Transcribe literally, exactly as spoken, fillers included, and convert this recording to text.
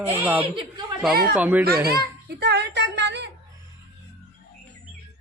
बाबू बाबू comedy आहे. इथं हळद टाक नानी.